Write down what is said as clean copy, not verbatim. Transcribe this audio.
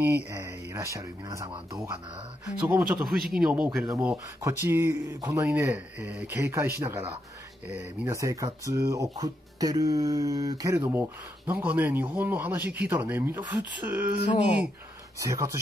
にいらっしゃる皆さんはどうかな。そこもちょっと不思議に思うけれども、こっちこんなにね、警戒しながら、みんな生活を送ってるけれども、なんかね、日本の話聞いたらね、みんな普通に生活。